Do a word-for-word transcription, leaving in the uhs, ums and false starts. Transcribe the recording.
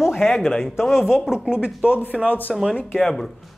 Regra. Então eu vou pro clube todo final de semana e quebro.